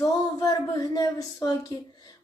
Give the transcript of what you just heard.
Долу верби гне високі.